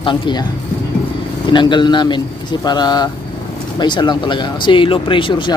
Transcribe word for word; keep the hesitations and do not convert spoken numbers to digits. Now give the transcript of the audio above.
Tangki niya. Tinanggal na namin kasi para maisa lang talaga. Kasi low pressure siya.